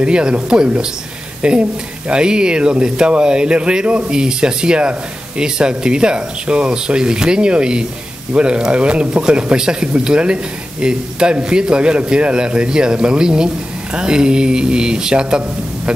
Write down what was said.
De los pueblos. Ahí es donde estaba el herrero y se hacía esa actividad. Yo soy de isleño y bueno, hablando un poco de los paisajes culturales, está en pie todavía lo que era la herrería de Merlini y ya está.